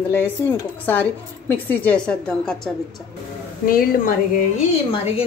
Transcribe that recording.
అందులో వేసి ఇంకొకసారి మిక్సీ చేసేద్దాం కచ్చాబిచ్చ. నీళ్లు మరిగాయి. మరిగిన.